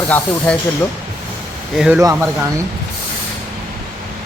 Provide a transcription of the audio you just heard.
গাছে উঠাই ফেললো। এ হলো আমার গাড়ি।